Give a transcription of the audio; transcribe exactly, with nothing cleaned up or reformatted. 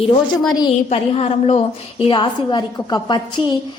ఈరోజు మరి పరిహారంలో ఈ రాశి వారికి ఒక పచ్చి.